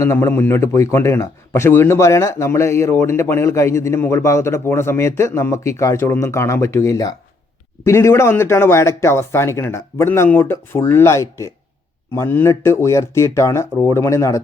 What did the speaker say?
നമ്മൾ മുന്നോട്ട് പോയിക്കൊണ്ടിരിക്കണം. പക്ഷേ വീണ്ടും പറയണ, നമ്മൾ ഈ റോഡിന്റെ പണികൾ കഴിഞ്ഞ് ഇതിന്റെ മുകൾ ഭാഗത്തോടെ പോകുന്ന സമയത്ത് നമുക്ക് ഈ കാഴ്ചകളൊന്നും കാണാൻ പറ്റുകയില്ല. പിന്നീട് ഇവിടെ വന്നിട്ടാണ് വയഡക്റ്റ് അവസാനിക്കുന്നത്. ഇവിടുന്ന് അങ്ങോട്ട് ഫുള്ളായിട്ട് മണ്ണിട്ട് ഉയർത്തിയിട്ടാണ് റോഡ് പണി.